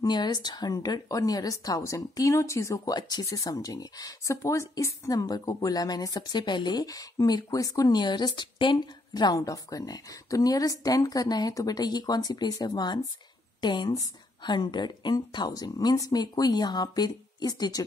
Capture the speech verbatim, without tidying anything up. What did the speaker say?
Nearest hundred और nearest thousand, तीनों चीजों को अच्छे से समझेंगे। सपोज इस नंबर को बोला मैंने सबसे पहले मेरे को इसको nearest ten round of करना है, तो नियरेस्ट टेन करना है तो बेटा ये कौन सी प्लेस है, ones, tens, hundred and thousand. Means मेरे को यहाँ पे इस डिजिट।